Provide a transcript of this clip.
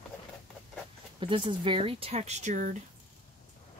But this is very textured.